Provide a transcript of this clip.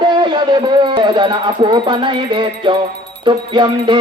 విభోదన అపూప నైవేద్యం తుభ్యం.